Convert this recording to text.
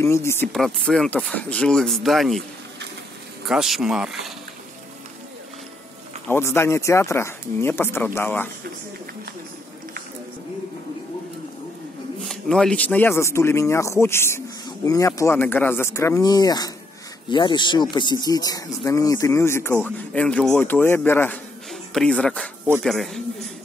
70% жилых зданий. Кошмар. А вот здание театра не пострадало. Ну а лично я за стульями не охочусь. У меня планы гораздо скромнее. Я решил посетить знаменитый мюзикл Эндрю Ллойд Уэббера «Призрак оперы».